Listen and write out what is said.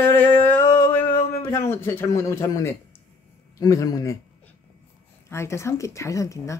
잘 먹네, 잘 먹네, 잘 먹네. 어머, 잘 먹네. 아, 일단 잘 삼킨다.